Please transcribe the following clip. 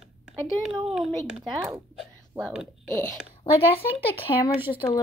I didn't know it would make that loud. Eh. Like, I think the camera's just a little.